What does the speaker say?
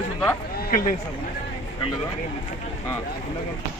ఉందా? ఇక్కడ లేదు సార్. లేదా?